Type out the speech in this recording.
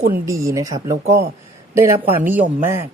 คุณดีนะครับ แล้วก็ได้รับความนิยมมาก